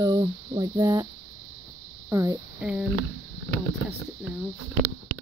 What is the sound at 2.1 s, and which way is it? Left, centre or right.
Speech, centre.